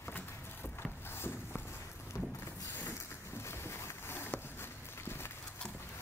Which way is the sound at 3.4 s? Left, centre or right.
Left.